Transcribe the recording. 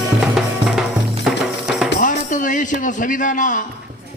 ಭಾರತ ದೇಶದ ಸಂವಿಧಾನ.